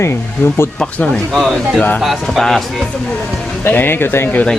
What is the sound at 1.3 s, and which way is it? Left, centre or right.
Speech, centre.